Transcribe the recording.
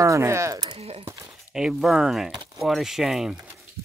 Burn it. They burn it. What a shame.